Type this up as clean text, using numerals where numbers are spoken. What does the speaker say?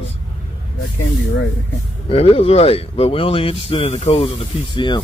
That can be right. That is right, but we're only interested in the codes in the PCM.